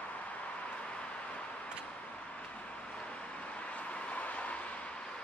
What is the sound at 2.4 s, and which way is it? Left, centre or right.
Vehicle, left.